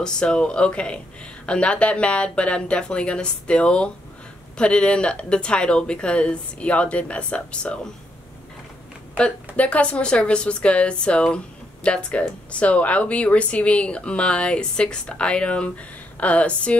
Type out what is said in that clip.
So okay, I'm not that mad, but I'm definitely gonna still put it in the title because y'all did mess up. So, but their customer service was good, so that's good. So I will be receiving my sixth item soon.